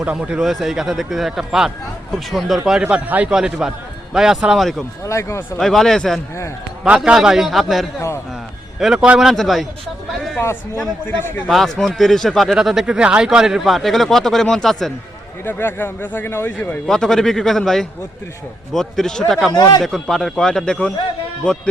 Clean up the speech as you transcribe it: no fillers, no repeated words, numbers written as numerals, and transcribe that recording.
মোটামুটি রয়েছে। এই গাছে দেখতেছি একটা পাট, খুব সুন্দর কোয়ালিটি পাট, হাই কোয়ালিটি পাট। ভাই আসসালামু আলাইকুম। ওয়ালাইকুম আসসালাম। ভাই ভালো আছেন? হ্যাঁ। পাট কার ভাই আপনার? হ্যাঁ। এগুলো কয় মন আনছেন ভাই? 5 মণ 30 কেজি। 5 মণ 30-এর পাট। এটা তো দেখতেছি হাই কোয়ালিটির পাট। এগুলো কত করে মন চাচ্ছেন? এটা বেচা কিনা হয়েছে ভাই। কত করে বিক্রি করেছেন ভাই? 3200। 3200 টাকা মন। দেখুন পাটের কোয়ালিটি দেখুন, 32।